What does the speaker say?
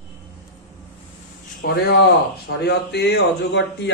সরেয়, সরেয়তে অজগরটি।